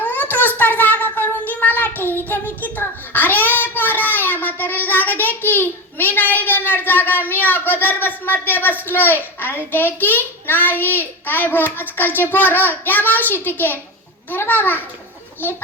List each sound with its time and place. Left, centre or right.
0.0 s a child's voice: left